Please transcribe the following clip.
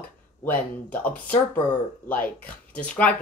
When the observer like described